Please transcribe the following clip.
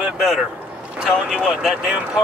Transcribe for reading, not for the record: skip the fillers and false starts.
Bit better. I'm telling you what, that damn